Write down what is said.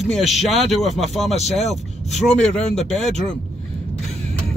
Me a shadow of my former self, throw me round the bedroom.